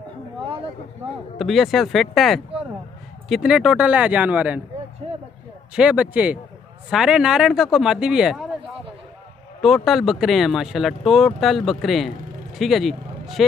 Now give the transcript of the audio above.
तबीयत से फिट है? कितने टोटल है जानवर हैं? 6 बच्चे। सारे नारायण का कोई मादी भी है? टोटल बकरे हैं माशाल्लाह, टोटल बकरे हैं। ठीक है जी। 6।